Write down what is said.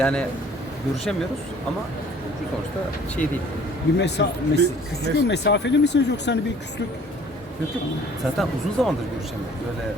Yani görüşemiyoruz ama sonuçta şey değil. Bir küslük mü, mesafeli misiniz yoksa hani bir küslük? Yok yok. Zaten uzun zamandır görüşemiyoruz. Öyle.